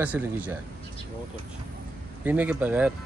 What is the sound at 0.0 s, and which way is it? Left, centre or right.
Speech, centre.